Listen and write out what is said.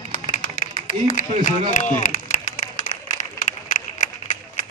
Impresionante.